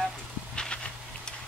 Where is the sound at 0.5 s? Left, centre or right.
Centre.